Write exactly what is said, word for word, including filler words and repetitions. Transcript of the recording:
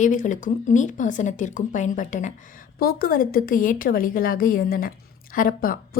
தேவைகளுக்கும் நீர்ப்பாசனத்திற்கும் பயன்பட்டன. போக்குவரத்துக்கு ஏற்ற வழிகளாக இருந்தன. ஹரப்பா.